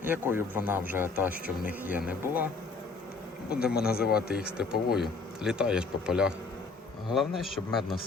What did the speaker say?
Якою б вона вже та, що в них є, не була, будемо називати їх степовою. Літаєш по полях. Головне, щоб мед.